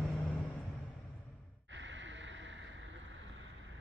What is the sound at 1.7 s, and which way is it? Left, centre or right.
Gasp, right.